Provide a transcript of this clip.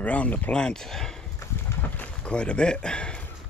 Around the plant quite a bit.